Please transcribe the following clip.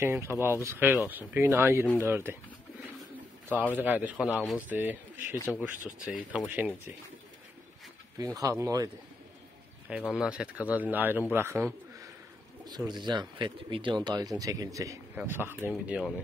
Sabahınız xeyir olsun. Bu gün ayın 24-ü. Cavid qardaş qonağımızdır. Pişik üçün quş tutacaq, tamaşa edəcək. Bu gün xadnoydur. Heyvanlar setkada indi ayrım buraxım. Sürücəcəm. Videonun dalıyca çəkiləcək. Yəni saxlayım videonu.